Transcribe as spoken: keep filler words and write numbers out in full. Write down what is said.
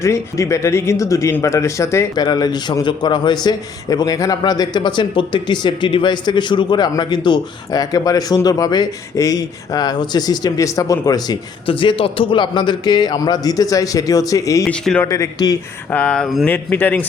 দুটি ব্যাটারি কিন্তু দুটি ইনভার্টারের সাথে প্যারালালি সংযোগ করা হয়েছে এবং এখানে আপনারা দেখতে পাচ্ছেন প্রত্যেকটি সেফটি ডিভাইস থেকে শুরু করে আমরা কিন্তু একেবারে সুন্দরভাবে এই হচ্ছে সিস্টেমটি স্থাপন করেছি। তো যে তথ্যগুলো আপনাদেরকে আমরা দিতে চাই সেটি হচ্ছে এই বিশ কিলোওয়াটের একটি নেট মিটারিং।